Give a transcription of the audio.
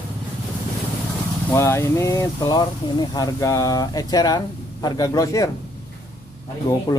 Wah, ini telur, ini harga eceran, harga grosir.